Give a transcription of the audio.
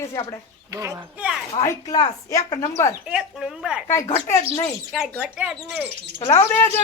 છે આપણે high class, એક નંબર. એક નંબર. કાંઈ ઘટે જ નહીં. કાંઈ ઘટે જ નહીં. તો લાવો 2000.